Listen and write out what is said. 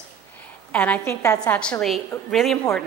And I think that's actually really important.